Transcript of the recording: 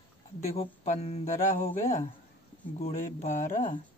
अब देखो 15 हो गया गुणे 12।